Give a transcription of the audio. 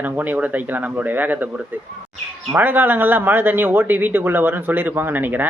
கூடையை கூட தைக்கலாம் நம்மளுடைய வேகத்தை பொறுத்து. மழை காலங்களில் மழை தண்ணியை ஓட்டி வீட்டுக்குள்ளே வரும்னு சொல்லியிருப்பாங்கன்னு நினைக்கிறேன்.